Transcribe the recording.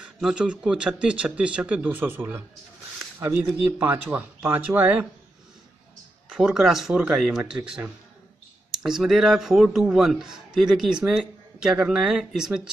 9 चौको 36, 36 छक्के 216। अब ये देखिए पांचवा है 4 × 4 का ये मैट्रिक्स है। इसमें दे रहा है 4 2 1। तो ये देखिए इसमें क्या करना है, इसमें।